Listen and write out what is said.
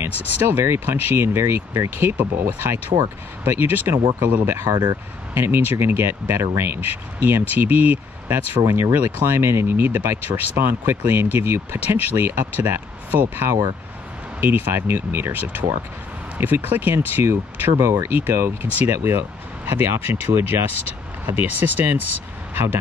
It's still very punchy and very, very capable with high torque, but you're just going to work a little bit harder, and it means you're going to get better range. EMTB, that's for when you're really climbing and you need the bike to respond quickly and give you potentially up to that full power 85 newton meters of torque. If we click into turbo or eco, you can see that we'll have the option to adjust the assistance, how